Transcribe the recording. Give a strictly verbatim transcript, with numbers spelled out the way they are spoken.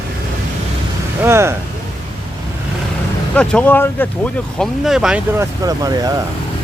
예. 그러니까 저거 하는데 돈이 겁나게 많이 들어갔을 거란 말이야.